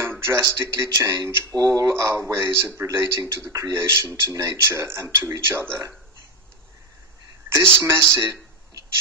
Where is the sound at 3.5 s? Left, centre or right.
Right.